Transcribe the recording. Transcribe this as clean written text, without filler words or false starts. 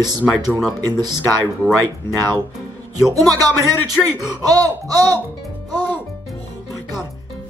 This is my drone up in the sky right now. Yo, oh my god, I'm gonna hit a tree. Oh, oh, oh, oh my god.